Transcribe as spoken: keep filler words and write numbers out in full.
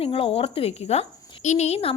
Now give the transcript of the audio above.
നിങ്ങൾ ഓർത്ത് വെക്കുക. ഇനി.